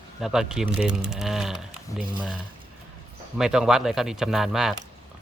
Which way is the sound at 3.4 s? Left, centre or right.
Centre.